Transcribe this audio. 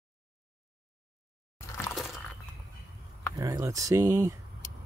All right, let's see.